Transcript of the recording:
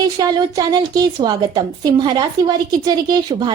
విశేషాలు ఛానల్ కి స్వాగతం. సింహరాశి వారికి జరిగే శుభ.